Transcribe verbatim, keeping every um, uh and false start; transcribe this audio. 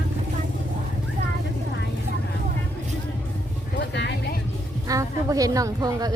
อ้าวคือบ่เห็นน้องทงกับ